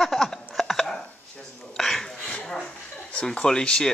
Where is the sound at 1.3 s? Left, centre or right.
Centre.